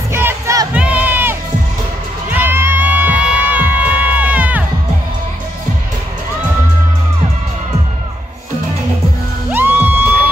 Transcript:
Skip the beat! Yeah!